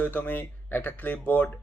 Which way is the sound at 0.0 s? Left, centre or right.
Left.